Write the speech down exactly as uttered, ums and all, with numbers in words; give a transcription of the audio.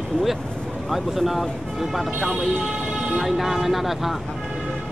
មួយហើយបើសិនណាគឺបាតកម្មអីថ្ងៃណាថ្ងៃណាដែលថា។